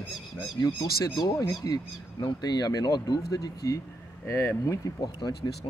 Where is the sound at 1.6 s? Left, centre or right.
Left.